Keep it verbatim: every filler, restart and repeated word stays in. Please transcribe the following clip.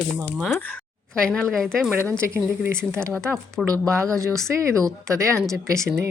మా అమ్మ. ఫైనల్గా అయితే మెడ నుంచి కిందికి తీసిన తర్వాత అప్పుడు బాగా చూసి ఇది ఉత్తదే అని చెప్పేసింది.